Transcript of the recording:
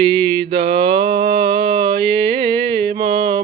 হৃদয়ে মম।